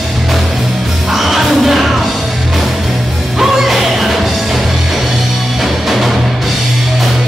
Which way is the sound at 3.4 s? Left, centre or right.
Centre.